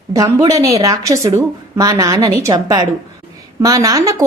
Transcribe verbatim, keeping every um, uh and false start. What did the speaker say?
దంభుడనే రాక్షసుడు మా నాన్నని చంపాడు. మా నాన్న.